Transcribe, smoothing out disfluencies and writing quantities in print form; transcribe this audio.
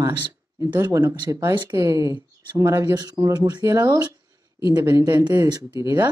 Entonces, bueno, que sepáis que son maravillosos como los murciélagos, independientemente de su utilidad.